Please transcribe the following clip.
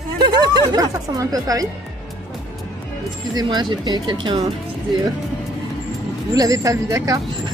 Ça ressemble un peu à Paris. Excusez-moi, j'ai pris quelqu'un. Vous l'avez pas vu, d'accord?